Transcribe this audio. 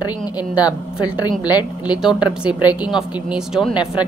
In the filtering blood, lithotripsy, breaking of kidney stone,